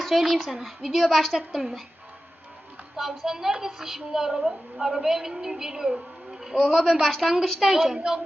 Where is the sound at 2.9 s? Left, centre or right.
Centre.